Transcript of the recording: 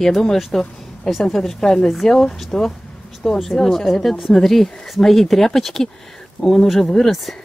Я думаю, что Александр Федорович правильно сделал, что он сделал. Ну, этот, смотри, с моей тряпочки он уже вырос.